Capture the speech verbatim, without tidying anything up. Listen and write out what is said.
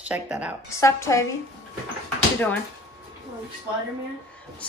Check that out. What's up, Tavy? What you doing? Like Spider-Man.